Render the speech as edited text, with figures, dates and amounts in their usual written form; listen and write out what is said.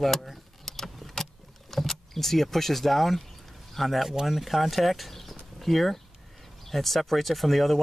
Lever. You can see it pushes down on that one contact here, and it separates it from the other one.